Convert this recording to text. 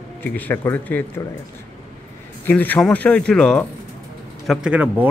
চিকিৎসা করেছে, চলে গেছে। কিন্তু সমস্যা হয়েছিল সবথেকে একটা বড়।